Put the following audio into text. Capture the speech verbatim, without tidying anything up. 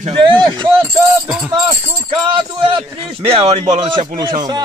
Deixou todo machucado, é triste. Meia hora embolando shampoo no chão.